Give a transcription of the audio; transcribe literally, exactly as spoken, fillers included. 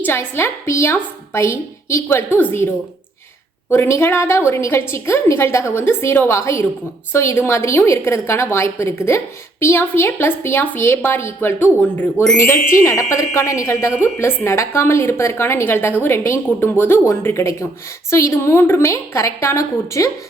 சாய்ஸில் P of pi equal to zero. ஒரு நிகழாத ஒரு நிகழ்ச்சிக்கு நிகழ்தகவு வந்து ஜீரோவாக இருக்கும். ஸோ இது மாதிரியும் இருக்கிறதுக்கான வாய்ப்பு இருக்குது. P of A plus P of A bar equal to ஒன்று. ஒரு நிகழ்ச்சி நடப்பதற்கான நிகழ்தகவு ப்ளஸ் நடக்காமல் இருப்பதற்கான நிகழ்தகவு ரெண்டையும் கூட்டும்போது ஒன்று கிடைக்கும். ஸோ இது மூன்றுமே கரெக்டான கூற்று.